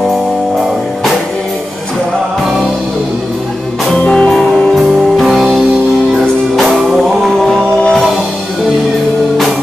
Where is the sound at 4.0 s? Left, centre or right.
Centre.